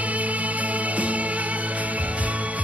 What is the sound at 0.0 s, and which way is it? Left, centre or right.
Music, right.